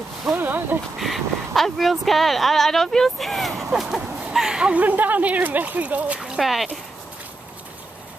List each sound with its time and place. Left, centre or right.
0.4 s a sound: right
0.9 s speech: centre
6.2 s speech: centre